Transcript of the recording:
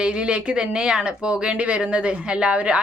ജയിലിലേക്ക് തന്നെയാണ് പോകേണ്ടി വരുന്നത്. എല്ലാവരും.